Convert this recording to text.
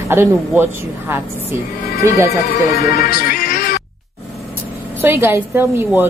I don't know what you have to say. So you guys have to tell us your own opinion. So you guys tell me what